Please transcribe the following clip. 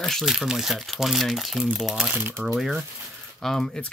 Especially from like that 2019 block and earlier. It's